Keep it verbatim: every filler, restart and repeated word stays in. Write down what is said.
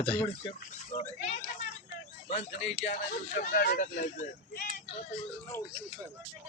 आहे.